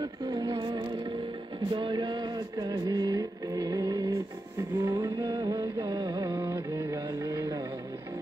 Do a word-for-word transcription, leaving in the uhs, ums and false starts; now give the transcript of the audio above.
তোমার দয়া চাহি এ গুনাহগার আল্লাহ।